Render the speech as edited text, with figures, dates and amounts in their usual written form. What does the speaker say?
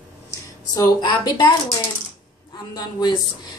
So I'll be back when I'm done with